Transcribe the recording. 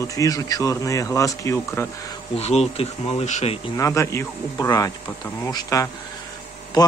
Тут вижу черные глазки у желтых малышей. И надо их убрать, потому что.